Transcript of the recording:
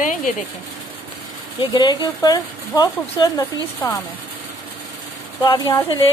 ये देखें, ये ग्रे के ऊपर बहुत खूबसूरत नफीस काम है, तो आप यहाँ से ले।